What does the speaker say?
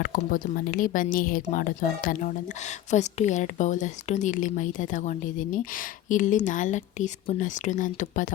ಮಾಡ್ಕೊಬೋದು ಮನೇಲಿ. ಬನ್ನಿ ಹೇಗೆ ಮಾಡೋದು ಅಂತ ನೋಡೋಣ. ಫಸ್ಟು 2 ಬೌಲಷ್ಟು ಇಲ್ಲಿ ಮೈದಾ ತಗೊಂಡಿದ್ದೀನಿ. ಇಲ್ಲಿ 4 ಟೀ ಸ್ಪೂನಷ್ಟು ನಾನು ತುಪ್ಪ.